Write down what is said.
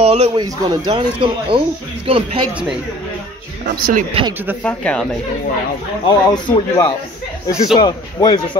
Oh, look what he's gone and done. He's gone and pegged me. Absolute pegged the fuck out of me. I'll sort you out. Is this what is this?